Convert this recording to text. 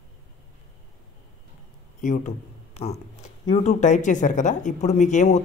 YouTube type చేశారు కదా. ఇప్పుడు మీకు ఏమవుతుంది?